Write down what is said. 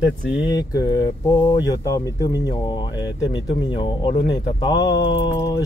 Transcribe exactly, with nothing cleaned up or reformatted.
Tết gì cứ bố yêu tao mi tu mi nhỏ, tết mi tu mi nhỏ, ở luôn này ta tao.